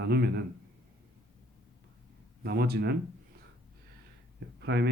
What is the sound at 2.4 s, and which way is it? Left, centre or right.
Speech, right.